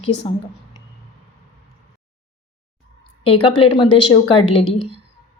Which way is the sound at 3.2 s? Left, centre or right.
Left.